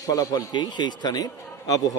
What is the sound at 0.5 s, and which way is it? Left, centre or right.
Speech, left.